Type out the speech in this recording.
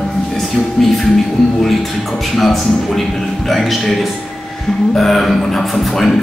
Es juckt mich, ich fühle mich unwohl, ich kriege Kopfschmerzen, obwohl die Brille gut eingestellt ist. Und habe von Freunden